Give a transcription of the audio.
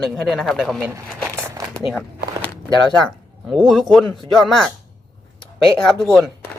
1ให้ด้วยนะครับในคอมเมนต์ นี่ครับ เดี๋ยวเราชั่งโอ้ทุกคนสุดยอดมาก เป๊ะครับทุกคน